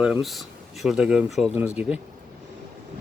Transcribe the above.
Şurada görmüş olduğunuz gibi.